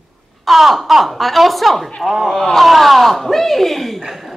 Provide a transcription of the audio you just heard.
Ah, ah, ah, ensemble. Ah, oui.